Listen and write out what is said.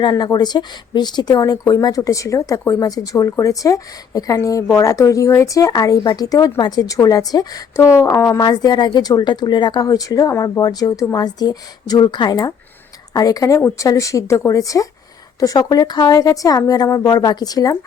রান্না করেছে। বৃষ্টিতে অনেক কই মাছ উঠেছিল, তা কই মাছের ঝোল করেছে। এখানে বড়া তৈরি হয়েছে, আর এই বাটিতেও মাছের ঝোল আছে। তো মাছ দেওয়ার আগে ঝোলটা তুলে রাখা হয়েছিল, আমার বর যেহেতু মাছ দিয়ে ঝোল খায় না। আর এখানে উচ্চালু সিদ্ধ করেছে। তো সকলের খাওয়া হয়ে গেছে, আমি আর আমার বর বাকি ছিলাম।